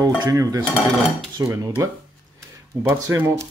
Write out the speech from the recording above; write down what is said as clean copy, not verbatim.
Ovu činiju gde su bile suve nudle. Ubacujemo.